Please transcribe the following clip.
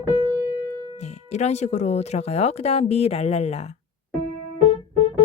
네, 이런 식으로 들어가요. 그 다음 미 랄랄라.